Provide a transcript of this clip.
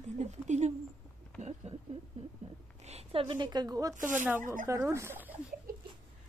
Tinan mo, tinan mo. Sabi ni kaguot naman namo karon.